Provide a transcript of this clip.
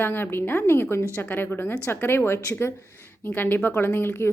அப்படின்னா நீங்கள் கொஞ்சம் சர்க்கரை கொடுங்க. சர்க்கரை, ஒயிட் சுகர் நீங்கள் கண்டிப்பாக குழந்தைங்களுக்கு.